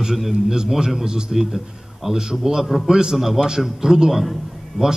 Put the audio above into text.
Вже не зможемо зустріти, але що була прописана вашим трудом.